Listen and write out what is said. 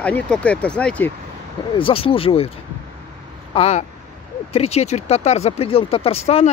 Они только это, знаете, заслуживают. А 3/4 татар за пределами Татарстана.